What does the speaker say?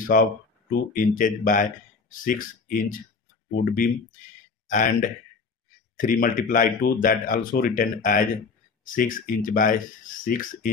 Of 2 inches by 6 inch wood beam and 3 multiply 2, that also written as 6 inch by 6.